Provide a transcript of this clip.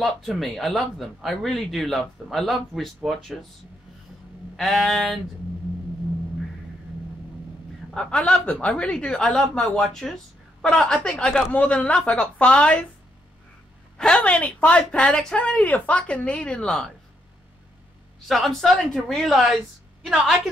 Lot to me. I love them. I really do love them. I love wristwatches. And I love them. I really do. I love my watches. But I think I got more than enough. I got five. How many? Five Pateks? How many do you fucking need in life? So I'm starting to realize, you know, I can